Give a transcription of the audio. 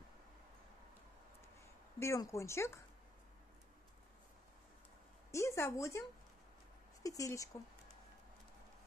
Берем кончик и заводим в петелечку.